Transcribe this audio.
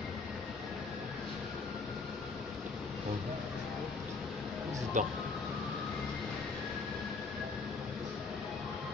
不知道。